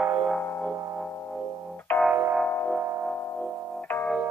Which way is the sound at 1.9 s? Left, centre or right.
Left.